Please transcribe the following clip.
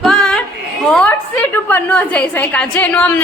પણ hot seat ઉપર ન જઈ શક્યા, જેનું અમને.